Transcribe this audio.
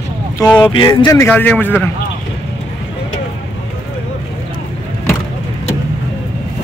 तो अब ये इंजन दिखा दीजिएगा मुझे ज़रा।